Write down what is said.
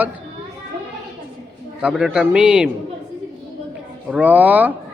তারপরে এটা মিম, র।